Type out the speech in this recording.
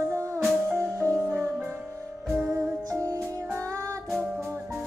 のお月様、うちはどこだ。